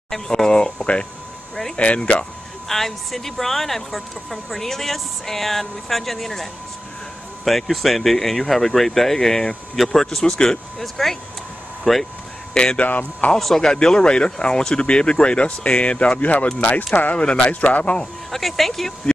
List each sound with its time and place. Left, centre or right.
0.1 s speech: centre
2.7 s speech: centre
12.5 s speech: centre
12.8 s speech: left
13.4 s speech: centre; by 18.0 s left
18.3 s speech: centre